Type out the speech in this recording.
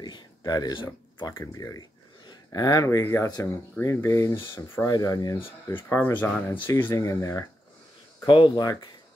That is a fucking beauty. And we got some green beans, some fried onions. There's Parmesan and seasoning in there. Cold leek.